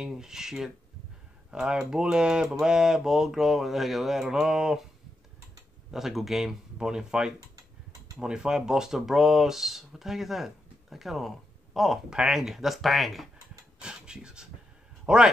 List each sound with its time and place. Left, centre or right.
0.0 s speech: centre
4.2 s speech: centre
5.9 s speech: centre
6.8 s speech: centre
12.1 s speech: centre
13.7 s a man's voice: centre